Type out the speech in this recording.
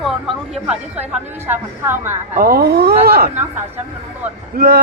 คนทองลุงทิพย์ค่ะที่เคยทำที่วิชาขวัญข้าวมาค่ะ อ๋อ แล้วก็เป็นน้องสาวแชมป์ชนลุงโรจน์ค่ะ เล